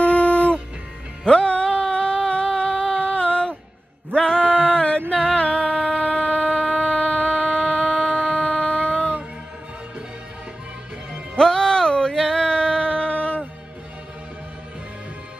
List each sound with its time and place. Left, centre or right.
0.0 s music: left
5.1 s shofar: left
11.3 s a sound: centre